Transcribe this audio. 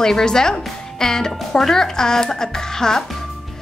Flavors out, and 1/4 of a cup.